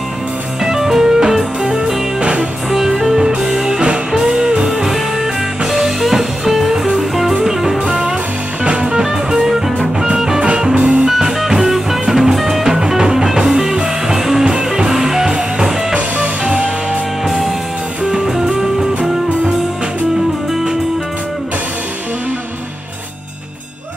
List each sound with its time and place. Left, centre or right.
0.6 s music: centre
2.1 s music: right
2.7 s music: centre
5.7 s music: centre
7.8 s music: right
10.4 s music: right
11.1 s music: centre
16.4 s music: right
18.1 s music: centre